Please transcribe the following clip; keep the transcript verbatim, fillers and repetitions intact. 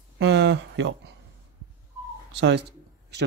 Äh, ja. Das heißt, ich stelle